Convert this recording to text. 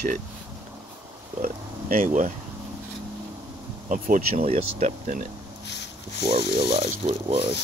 Shit. But anyway, unfortunately I stepped in it before I realized what it was.